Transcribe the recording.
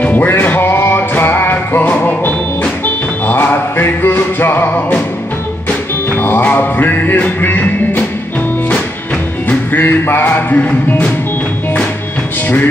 When hard time comes, I think of John. I play his blues to pay my dues. Straight.